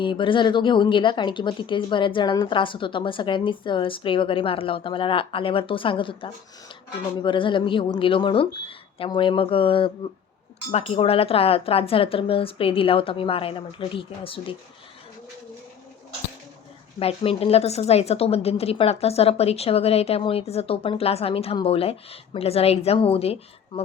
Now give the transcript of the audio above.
बरं झालं तो घेऊन गेला, कारण की मग तिथेच बऱ्याच जणांना त्रास होत होता. मग सगळ्यांनीच स्प्रे वगैरे मारला होता. मला आल्यावर तो सांगत होता की मम्मी, बरं झालं मी घेऊन गेलो म्हणून. त्यामुळे मग बाकी कोणाला त्रास झाला तर मग स्प्रे दिला होता मी मारायला. म्हटलं ठीक आहे, असू दे. बॅडमिंटनला तसं जायचं तो मध्यंतरी, पण आता जरा परीक्षा वगैरे आहे, त्यामुळे त्याचा तो पण क्लास आम्ही थांबवला आहे. म्हटलं जरा एक्झाम होऊ दे मग.